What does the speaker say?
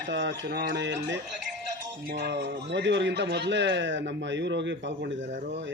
ಚುನಾವಣೆಯಲ್ಲಿ ಮೋದಿಯವ್ರಿಗಿಂತ ಮೊದಲೇ ನಮ್ಮ ಇವ್ರು ಹೋಗಿ ಪಾಲ್ಗೊಂಡಿದ್ದಾರೆ. ಯಾರು?